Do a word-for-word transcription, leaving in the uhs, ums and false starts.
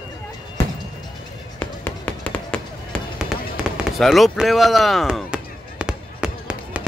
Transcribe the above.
Salud, plebada.